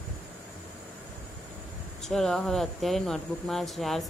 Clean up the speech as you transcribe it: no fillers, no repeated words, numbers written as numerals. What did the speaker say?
ચલો, હવે અત્યારે નોટબુકમાં ચાર.